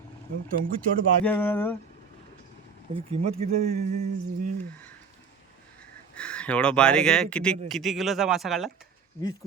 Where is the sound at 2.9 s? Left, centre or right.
Centre.